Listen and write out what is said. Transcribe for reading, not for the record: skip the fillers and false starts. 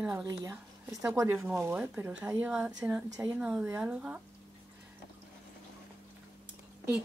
La alguilla. Este acuario es nuevo, ¿eh? Pero se ha llenado de alga. Y